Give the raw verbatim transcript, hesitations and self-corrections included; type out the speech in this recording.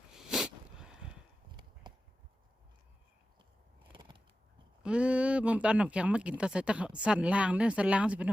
เออมึงไปเอาน้ำแข็งมากินแตะใส่ตะสั่นล่างเนี่ยสั่นล่างสิเป็น